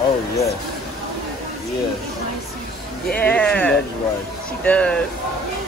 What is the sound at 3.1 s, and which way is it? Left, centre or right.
Speech, centre.